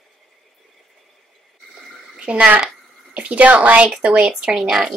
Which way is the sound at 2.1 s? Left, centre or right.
Right.